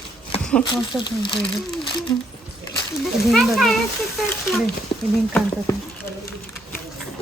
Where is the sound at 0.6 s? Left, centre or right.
Centre.